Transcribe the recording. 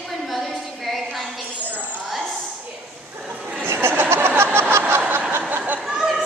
When mothers do very kind things for us? Yes.